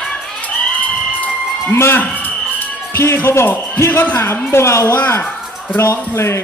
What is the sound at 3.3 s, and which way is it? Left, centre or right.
Speech, left.